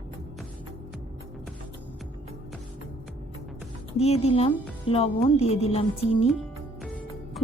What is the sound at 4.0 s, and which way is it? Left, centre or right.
A woman's voice, left.